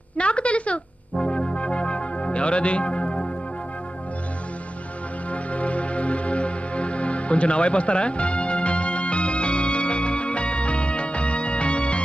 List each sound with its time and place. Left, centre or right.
0.2 s a sound: left
1.1 s music: centre
5.3 s music: left